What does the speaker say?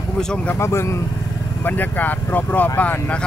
คุณผู้ชมครับมาเบิง บรรยากาศรอบๆบ้านนะครั